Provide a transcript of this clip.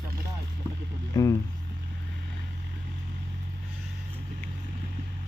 จับไม่ได้จับได้ตัวเดียว อืม